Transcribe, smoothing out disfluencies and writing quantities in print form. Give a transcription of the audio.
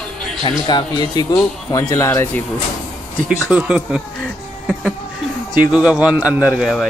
ठंड काफ़ी है। चीकू फ़ोन चला रहा है, चीकू चीकू चीकू का फ़ोन अंदर गया भाई।